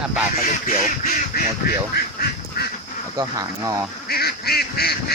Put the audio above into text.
หน้าปากเขาจะเขียว หัวเขียว แล้วก็หางงอ